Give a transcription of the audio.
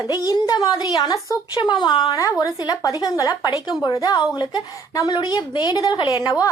இந்த மாதிரியான சூட்சமமான ஒரு சில பதிகங்களை படிக்கும் பொழுது அவங்களுக்கு நம்மளுடைய வேண்டுதல்கள் என்னவோ.